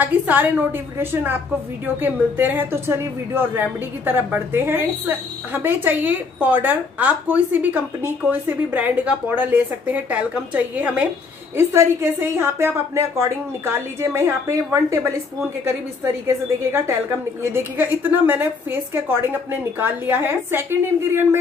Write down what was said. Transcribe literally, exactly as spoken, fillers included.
ताकि सारे नोटिफिकेशन आपको वीडियो के मिलते रहे। तो चलिए वीडियो और रेमेडी की तरफ बढ़ते हैं। फ्रेंड्स, हमें चाहिए पाउडर। आप कोई सी भी कंपनी, कोई से भी ब्रांड का पाउडर ले सकते हैं। टेलकम चाहिए हमें। इस तरीके से यहाँ पे आप अपने अकॉर्डिंग निकाल लीजिए। मैं यहाँ पे one table spoon के करीब इस तरीके से देखिएगा टेलकम, ये देखिएगा इतना मैंने फेस के अकॉर्डिंग अपने निकाल लिया है। सेकंड इंग्रेडिएंट में।